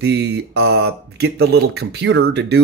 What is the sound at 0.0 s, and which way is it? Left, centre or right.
Speech, right.